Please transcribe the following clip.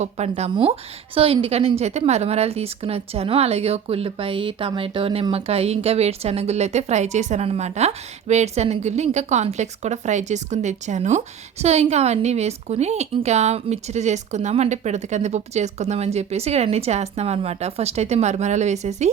పప్పు అంటాము. సో ఇంటికాడ నుంచి అయితే మరమరాలు తీసుకుని వచ్చాను. అలాగే ఒక ఉల్లిపాయ, టమాటో, నిమ్మకాయ, ఇంకా వేరుశనగుళ్ళు అయితే ఫ్రై చేశాను అనమాట. వేరుశనగుళ్ళు ఇంకా కార్న్ఫ్లెక్స్ కూడా ఫ్రై చేసుకుని తెచ్చాను. సో ఇంకా అవన్నీ వేసుకుని ఇంకా మిక్చర్ చేసుకుందాం, అంటే పిడత కందిపప్పు చేసుకుందాం అని చెప్పేసి ఇక్కడ అన్నీ చేస్తున్నాం అనమాట. ఫస్ట్ అయితే మరమరాలు వేసేసి.